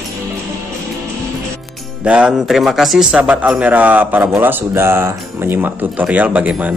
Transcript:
Dan terima kasih sahabat Almera Parabola sudah menyimak tutorial bagaimana